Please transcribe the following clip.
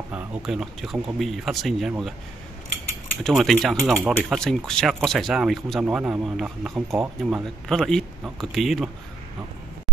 Là ok luôn, chứ không có bị phát sinh gì hết mọi người. Nói chung là tình trạng hư hỏng rò rỉ phát sinh sẽ có xảy ra, mình không dám nói là không có, nhưng mà rất là ít, nó cực kỳ ít luôn. Đó.